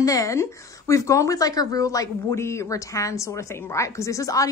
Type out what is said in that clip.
And then we've gone with like a real like woody rattan sort of theme, right? Because this is